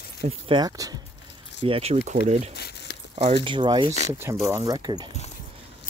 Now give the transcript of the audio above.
In fact, we actually recorded our driest September on record.